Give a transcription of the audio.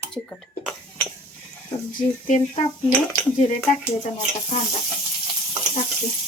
चिकट. तर जे तेल तापले, जिरे टाकले आणि आता कांदा टाकते.